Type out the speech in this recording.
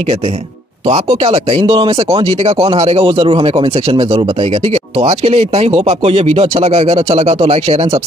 कहते हैं। तो आपको क्या लगता है इन दोनों में से कौन जीतेगा कौन हारेगा, वो जरूर हमें कमेंट सेक्शन में जरूर बताइएगा, ठीक है। तो आज के लिए इतना ही, होप आपको ये वीडियो अच्छा लगा। अगर अच्छा लगा तो like share and subscribe.